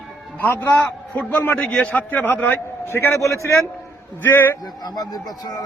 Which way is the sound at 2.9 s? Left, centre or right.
Left.